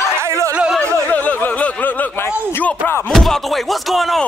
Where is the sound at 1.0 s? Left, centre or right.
Left.